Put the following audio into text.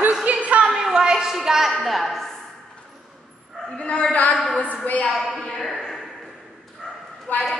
Who can tell me why she got this? Even though her dog was way out here, why did